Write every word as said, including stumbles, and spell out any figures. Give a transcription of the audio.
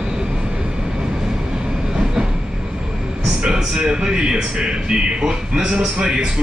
Станция Павелецкая. Переход на Замоскворецкую.